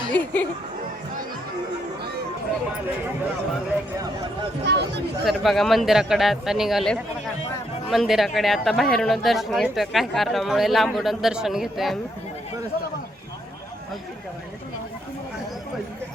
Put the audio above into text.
तर बघा, मंदिराकडे आता निघाले. मंदिराकडे आता बाहेरूनच दर्शन घेतोय, काही कारणामुळे लांबूनच दर्शन घेतोय आम्ही.